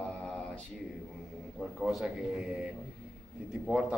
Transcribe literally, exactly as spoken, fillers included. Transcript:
sì, un qualcosa che, che ti porta.